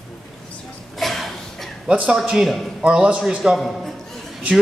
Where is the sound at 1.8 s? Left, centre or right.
Centre.